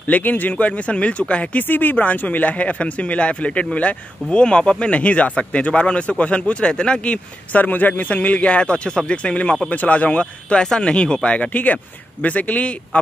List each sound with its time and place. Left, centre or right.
0.0 s speech: left
1.6 s speech: left; by 7.2 s centre
7.5 s speech: left